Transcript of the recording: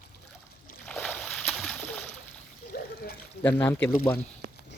ดำน้ำเก็บลูกบอล